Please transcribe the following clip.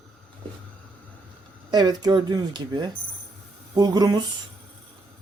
Evet, gördüğünüz gibi bulgurumuz.